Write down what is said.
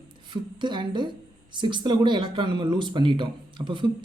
Fifth and சிக்ஸ்த்தில் கூட electron நம்ம loose பண்ணிட்டோம். அப்போ ஃபிஃப்த்.